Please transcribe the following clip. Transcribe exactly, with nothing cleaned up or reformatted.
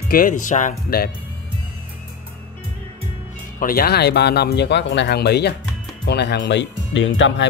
Kế thì sang đẹp. Con này giá hai ba năm nha các bác, con này hàng Mỹ nha. Con này hàng Mỹ, điện một trăm hai mươi.